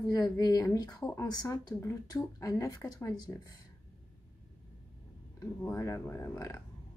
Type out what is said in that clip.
Vous avez un micro enceinte Bluetooth à 9,99 €. Voilà, voilà, voilà.